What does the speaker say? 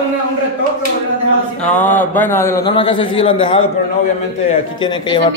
Un retoque lo han dejado así. No, bueno, de la norma casi sí lo han dejado, pero no, obviamente aquí tienen que llevar.